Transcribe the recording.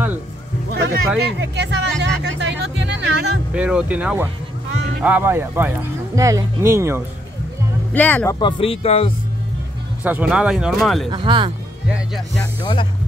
La que está ahí. Es que esa bandeja que está ahí no tiene nada. Pero tiene agua. Ah, vaya, vaya. Dale. Niños. Léalo. Papas fritas, sazonadas y normales. Ajá. Ya, hola.